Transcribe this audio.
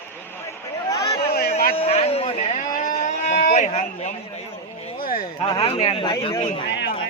โอ้ย วัดหางบ่แล้ว บั้งไฟหางหลวม ถ้าหางแน่นไหลจริงๆ